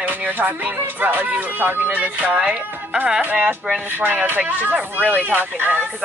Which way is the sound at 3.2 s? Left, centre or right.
Right.